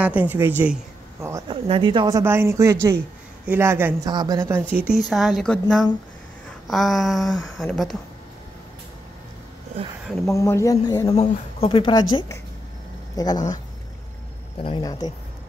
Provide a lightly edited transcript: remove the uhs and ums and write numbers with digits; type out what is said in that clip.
Natin si Kuya Jay. Okay. Nandito ako sa bahay ni Kuya Jay Ilagan sa Cabanatuan City, sa likod ng ano ba to? Ano bang mall yan? Ay, ano bang coffee project? Teka lang ha. Tanungin natin.